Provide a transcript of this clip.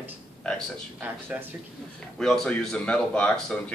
Access your keys. Access your keys. We also use a metal box, so in case